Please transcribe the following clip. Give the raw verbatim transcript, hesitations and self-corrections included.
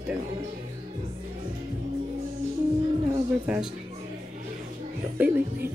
Down. Mm, not very fast. Wait, wait, wait.